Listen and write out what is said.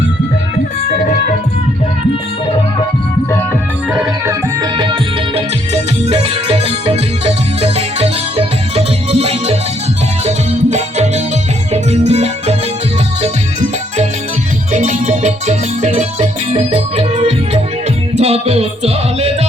জগৎ চলে।